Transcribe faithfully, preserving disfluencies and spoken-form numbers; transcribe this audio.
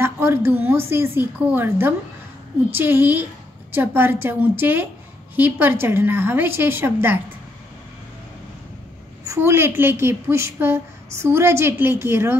और धुओं से सीखो हरदम ऊंचे ही પર ઊંચે હી પર ચઢના. હવે છે શબ્દાર્થ. ફૂલ એટલે કે પુષ્પ, સૂરજ એટલે કે.